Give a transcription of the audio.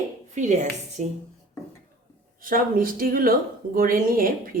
ফিরে আসছি। সব মিষ্টিগুলো গড়ে নিয়ে।